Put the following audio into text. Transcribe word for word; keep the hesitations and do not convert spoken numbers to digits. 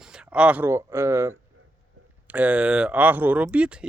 агро, е, е, агроробіт.